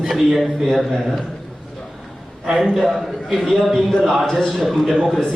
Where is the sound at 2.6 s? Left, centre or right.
Centre.